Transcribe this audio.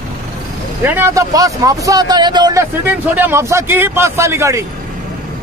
हेणे आतां पास म्हापसा, आतां येदे व्हडल्या सिटीन सोड्या म्हापसा किही पास जाली गाडी.